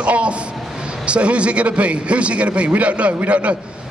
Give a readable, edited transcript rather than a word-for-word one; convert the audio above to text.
Off. So who's it going to be? Who's it going to be? We don't know. We don't know.